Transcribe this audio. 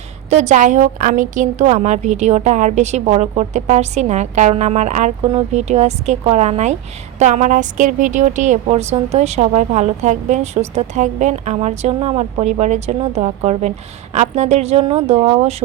তো যাই হোক, আমি কিন্তু আমার ভিডিওটা আর বেশি বড় করতে পারছি না, কারণ আমার আর কোনো ভিডিও আজকে করা নাই। তো আমার আজকের ভিডিওটি এ পর্যন্তই। সবাই ভালো থাকবেন, সুস্থ থাকবেন, আমার জন্য আমার পরিবারের জন্য দোয়া করবেন। আপনাদের জন্য দোয়া ও।